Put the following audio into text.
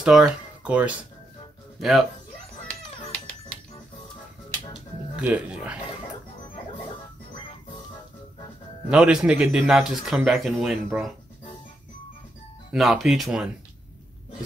Star, of course. Yep. Good. No, this nigga did not just come back and win, bro. Nah, Peach won.